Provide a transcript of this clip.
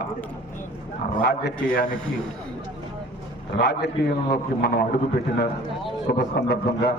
రాజకీయంలోకి మనం అడుగుపెట్టిన శుభ సందర్భంగా.